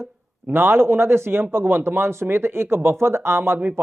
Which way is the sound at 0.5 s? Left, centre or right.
Right.